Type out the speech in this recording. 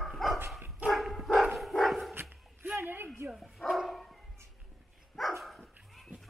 Ya nereye gidiyor?